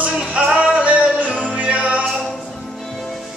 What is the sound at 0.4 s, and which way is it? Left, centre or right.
Music, right.